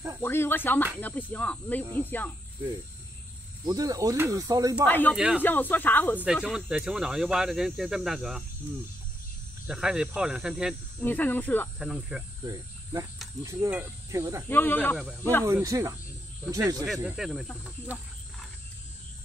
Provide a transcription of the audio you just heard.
我跟你说，我想买呢，不行，没有冰箱。对，我这是烧了一半。哎呦，冰箱，我说啥我在秦皇岛又挖的这么大个，在海水泡两三天，你才能吃，才能吃。对，来，你吃个天鹅蛋。有有有，不，你吃一个，你吃一个，这都没吃。